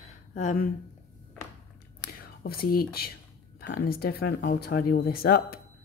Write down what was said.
Obviously each pattern is different. I'll tidy all this up.